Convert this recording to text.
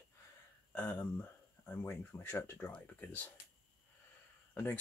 I'm waiting for my shirt to dry because I'm doing